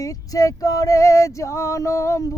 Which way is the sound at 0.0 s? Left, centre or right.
Left.